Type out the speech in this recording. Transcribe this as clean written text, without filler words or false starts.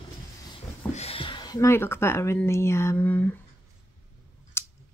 It might look better in the